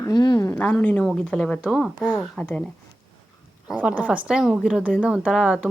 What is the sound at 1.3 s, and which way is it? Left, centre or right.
Speech, centre.